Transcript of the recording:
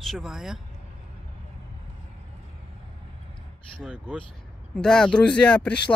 Живая. Ночной гость. Да, друзья, пришла.